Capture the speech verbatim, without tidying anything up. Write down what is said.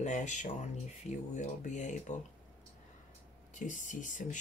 Flash on if you will be able to see some.